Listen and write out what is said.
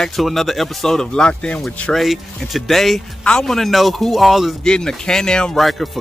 Back to another episode of Locked In with Trey, and today I want to know who all is getting a Can-Am Ryker for